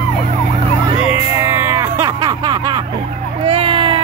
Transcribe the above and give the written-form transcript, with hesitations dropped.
Yeah! Yeah!